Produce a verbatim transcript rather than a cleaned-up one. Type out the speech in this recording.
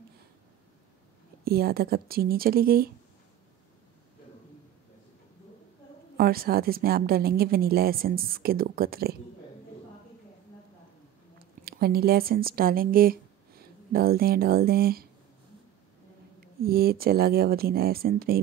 ये आधा कप चीनी चली गई और साथ इसमें आप डालेंगे वनीला एसेंस के दो कतरे। वनीला एसेंस डालेंगे, डाल दें डाल दें। ये चला गया वनीला एसेंस।